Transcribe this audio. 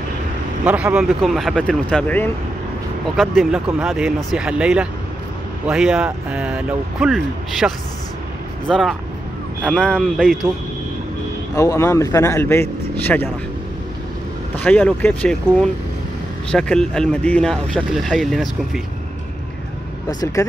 مرحبا بكم أحبة المتابعين، أقدم لكم هذه النصيحة الليلة، وهي لو كل شخص زرع أمام بيته أو أمام الفناء البيت شجرة، تخيلوا كيف سيكون شكل المدينة أو شكل الحي اللي نسكن فيه. بس الكثير.